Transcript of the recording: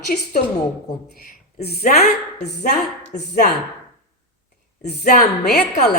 Чистомовку. За, за, за. Замекала.